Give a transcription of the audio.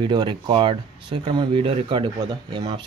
Video record. So ఇక్కడ మనం video record పోదాం, ఏం ఆప్షన్.